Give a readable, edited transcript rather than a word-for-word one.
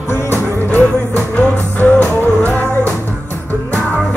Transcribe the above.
We made everything look so alright, but now.